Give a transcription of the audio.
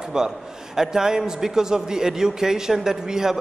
Akbar. At times, because of the education that we have